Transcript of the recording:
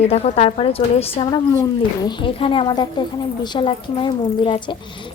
দেখো তারপরে চলে এসেছি আমরা মন্দিরে। এখানে আমাদের একটা এখানে বিশালাক্ষী মায়ের মন্দির আছে।